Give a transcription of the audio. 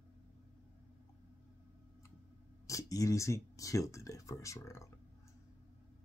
EDC killed it that first round.